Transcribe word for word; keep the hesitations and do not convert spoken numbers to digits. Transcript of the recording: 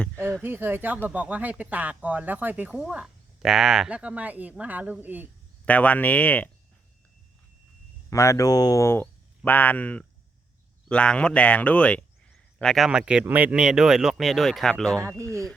เออพี่เคยชอบมาบอกว่าให้ไปตากก่อนแล้วค่อยไปคั่ว จ้า แล้วก็มาอีกมาหาลุงอีก แต่วันนี้ มาดูบ้านลางมดแดงด้วย แล้วก็มาเก็บเม็ดนี่ด้วยลวกนี่ด้วยครับลุง ที่